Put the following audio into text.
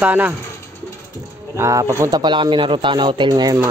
Rotana. Papunta pala kami ng Rotana Hotel ngayon mga.